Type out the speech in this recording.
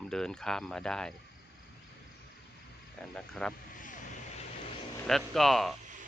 เดินข้ามมาได้ นะครับ และก็